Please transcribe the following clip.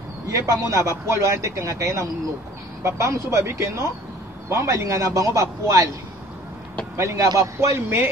Ye mpe amona bapoils wana te, ekangaka ye na monoko. Bapapa mosusu babi ke non, bango balingaka na bango bapoils, balingaka bapoils, mais.